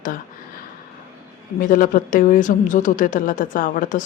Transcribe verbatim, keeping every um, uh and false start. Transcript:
मी त्याला प्रत्येक वेळी समजत होते, त्याला त्याचा आवडता.